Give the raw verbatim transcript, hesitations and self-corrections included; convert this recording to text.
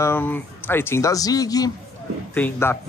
Um, aí tem da Zig, tem da